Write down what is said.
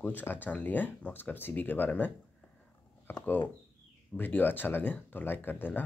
कुछ आज जान लिए मॉक्सक्लेव सीवी के बारे में। आपको वीडियो अच्छा लगे तो लाइक कर देना।